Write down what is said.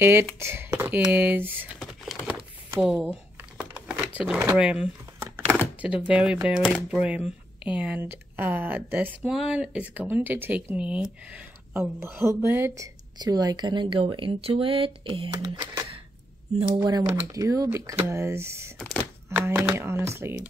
It is full to the brim, to the very, very brim. And this one is going to take me a little bit to like kind of go into it and know what I want to do, because I honestly